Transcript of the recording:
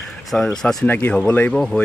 চা চিনাকি হ'ব লাগিব। হৈ।